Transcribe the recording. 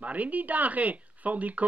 Maar in die dagen van die